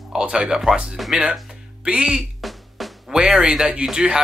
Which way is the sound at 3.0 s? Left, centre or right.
Centre.